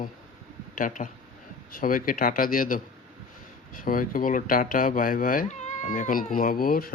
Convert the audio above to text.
Tata, সবাইকে tata দিয়ে দাও, সবাইকে বলো tata, bye bye, আমি এখন ঘুমাবো।